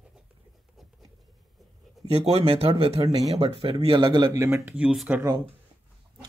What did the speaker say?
ये कोई मेथड वेथड नहीं है, बट फिर भी अलग अलग लिमिट यूज कर रहा हूँ।